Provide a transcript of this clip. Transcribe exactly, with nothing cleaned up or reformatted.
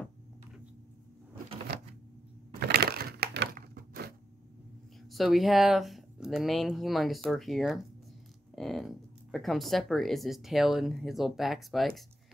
So we have the main Humungousaur here, and what comes separate is his tail and his little back spikes.